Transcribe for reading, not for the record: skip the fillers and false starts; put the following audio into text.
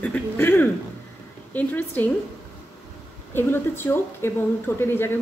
Interesting, এগুলোতে চোখ এবং ঠোঁটের এই জায়গায়।